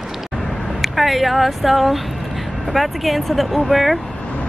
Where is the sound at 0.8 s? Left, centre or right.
Centre.